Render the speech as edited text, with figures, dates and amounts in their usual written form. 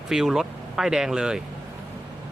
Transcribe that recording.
Feel รถป้ายแดงเลย